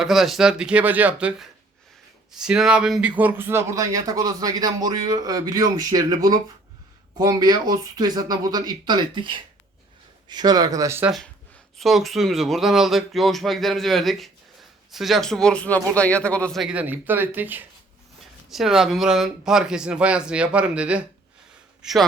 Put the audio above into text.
Arkadaşlar, dikey baca yaptık. Sinan abimin bir korkusu da buradan yatak odasına giden boruyu biliyormuş yerini bulup kombiye o su tesisatını buradan iptal ettik. Şöyle arkadaşlar. Soğuk suyumuzu buradan aldık. Yoğuşma giderimizi verdik. Sıcak su borusuna buradan yatak odasına gideni iptal ettik. Sinan abim buranın parkesini, fayansını yaparım dedi. Şu an